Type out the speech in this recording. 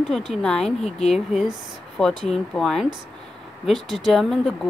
29, he gave his 14 points, which determined the